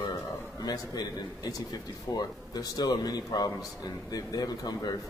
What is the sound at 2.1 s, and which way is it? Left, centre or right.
A man's voice, left.